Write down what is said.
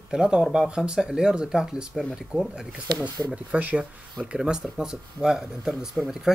3 و4 و5 ال layers بتاعت ال spermatic cord، ال external spermatic fascia وال cremasteric muscle وال internal spermatic.